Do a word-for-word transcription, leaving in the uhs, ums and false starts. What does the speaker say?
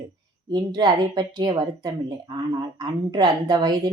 இன்று அதைப்பற்றிய வருத்தமில்லை. ஆனால் அன்று அந்த வயதில்.